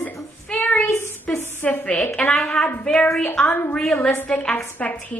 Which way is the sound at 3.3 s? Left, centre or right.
Left.